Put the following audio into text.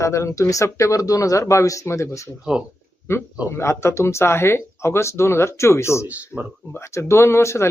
साधारण तुम्ही सप्टेंबर 2022 मध्ये बसवलं? हो. हं? हो. आता तुमचा आहे ऑगस्ट 2024. 24, बरोबर. अच्छा, 2 वर्ष झाली.